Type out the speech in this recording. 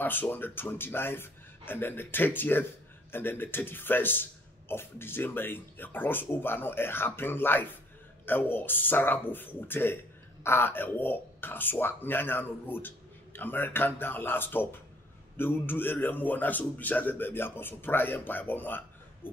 So on the 29th and then the 30th and then the 31st of December yi, a crossover no ɛ happen live ɛwɔ Sarabof Hotel a ɛwɔ Kasoa Nyanyano Road, American Down last stop. De wodu area mu hɔ na sɛ wobisa sɛ baabi Apostle Pra yɛ mpaebɔ no a.